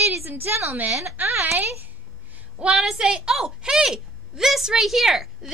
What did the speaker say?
Ladies and gentlemen, I want to say, oh, hey, this right here.